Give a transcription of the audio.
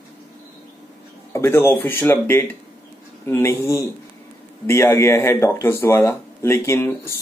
अभी तक official update नहीं दिया गया है डॉक्टर्स द्वारा, लेकिन।